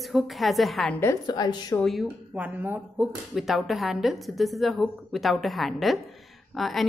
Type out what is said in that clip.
This hook has a handle, so I'll show you one more hook without a handle. So this is a hook without a handle, and